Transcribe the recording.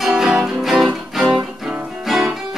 (no speech)